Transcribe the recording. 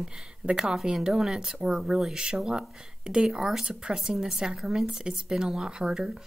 the coffee and donuts or really show up. They are suppressing the sacraments. It's been a lot harder.